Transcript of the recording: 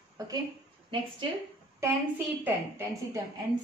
Okay, next 10C10, 10C10, N.